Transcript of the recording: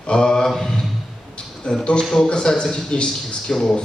То, что касается технических скиллов.